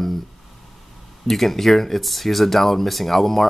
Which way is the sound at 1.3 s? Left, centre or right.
Centre.